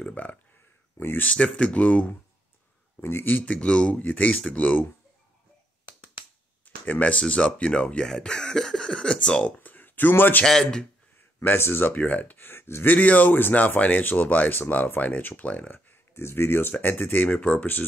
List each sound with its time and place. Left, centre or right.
0.1 s speech: left
1.3 s speech: left
3.0 s speech: left
3.3 s speech: left
3.5 s speech: centre
3.9 s speech: left
6.6 s speech: left; by 9.4 s centre
9.4 s speech: left
10.4 s speech: centre
11.3 s speech: left
12.8 s speech: left
15.7 s speech: left